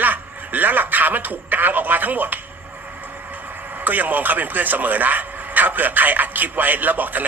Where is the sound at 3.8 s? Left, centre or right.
Right.